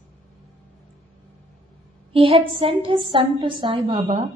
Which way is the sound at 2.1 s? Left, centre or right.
Right.